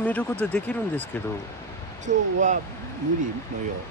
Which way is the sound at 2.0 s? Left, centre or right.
Right.